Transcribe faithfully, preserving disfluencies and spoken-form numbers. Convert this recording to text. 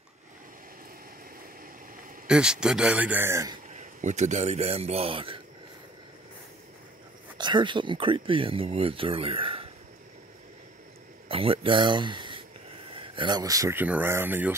It's the Daily Dan with the Daily Dan blog. I heard something creepy in the woods earlier. I went down and I was searching around, and you'll